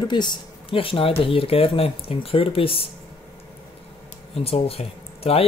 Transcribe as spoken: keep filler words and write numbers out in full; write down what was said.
Kürbis. Ich schneide hier gerne den Kürbis in solche Dreiecke.